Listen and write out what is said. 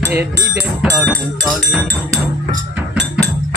দিবেন চরণ তলে।